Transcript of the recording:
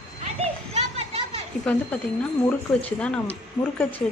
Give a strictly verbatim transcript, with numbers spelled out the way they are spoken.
இப்போ வந்து பார்த்திங்கன்னா முறுக்கு வச்சு தான் நான் முறுக்கு வச்சு.